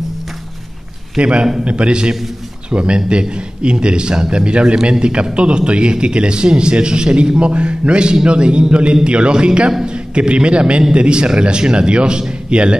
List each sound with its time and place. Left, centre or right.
1.1 s a man's voice: right